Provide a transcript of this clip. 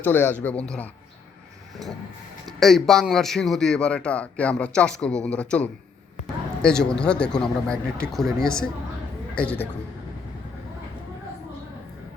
চলে আসবে বন্ধুরা। এই বাংলার সিংহ দিয়ে এবার এটাকে আমরা চার্জ করবো বন্ধুরা, চলুন। এই যে বন্ধুরা দেখুন, আমরা ম্যাগনেটটি খুলে নিয়েছি। এই যে দেখুন।